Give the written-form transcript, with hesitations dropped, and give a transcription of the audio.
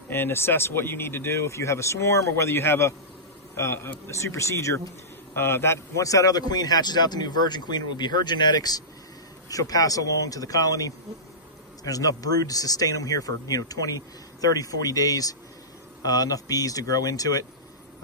And assess what you need to do if you have a swarm or whether you have a supersedure. That once that other queen hatches out the new virgin queen, it will be her genetics. She'll pass along to the colony. There's enough brood to sustain them here for, you know, 20, 30, 40 days. Enough bees to grow into it.